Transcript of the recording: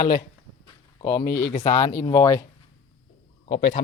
เลย ก็มีเอกสารอินวอย ก็ไปทำ